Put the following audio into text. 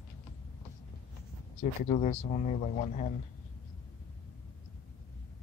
So you can do this only like one hand.